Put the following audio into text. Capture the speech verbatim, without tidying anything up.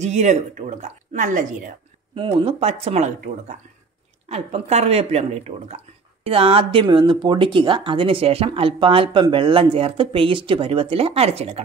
ജീരകം ഇട്ട് കൊടുക്കാം, നല്ല ജീരകം. മൂന്ന് പച്ചമുളക് ഇട്ട് കൊടുക്കാം. അല്പം കറിവേപ്പില കൂടി ഇട്ട് കൊടുക്കാം. ഇത് ആദ്യമേ ഒന്ന് പൊടിക്കുക. അതിനുശേഷം അല്പാൽപ്പം വെള്ളം ചേർത്ത് പേസ്റ്റ് പരുവത്തിൽ അരച്ചെടുക്കണം.